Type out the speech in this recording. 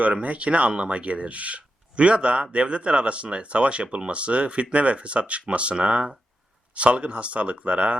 Görmek ne anlama gelir? Rüyada devletler arasında savaş yapılması, fitne ve fesat çıkmasına, salgın hastalıklara,